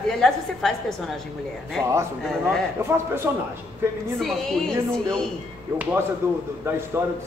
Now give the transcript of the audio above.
E, aliás, você faz personagem mulher, né? Faço, não tem menor. Eu faço personagem, feminino, masculino, eu gosto da história.